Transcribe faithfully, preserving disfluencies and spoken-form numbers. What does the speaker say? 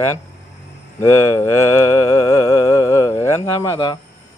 Kan? Kan sama toh.